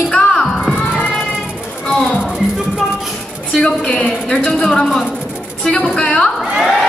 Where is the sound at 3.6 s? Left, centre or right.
Centre.